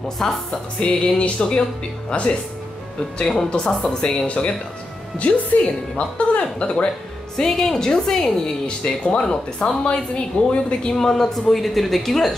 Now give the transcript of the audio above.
もうさっさと制限にしとけよっていう話です。ぶっちゃけほんとさっさと制限にしとけって話。純制限の意味全くないもん。だってこれ、純制限にして困るのって3枚積み強欲で金満な壺入れてるデッキぐらいでしょ。